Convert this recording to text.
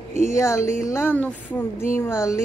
E ali, lá no fundinho ali,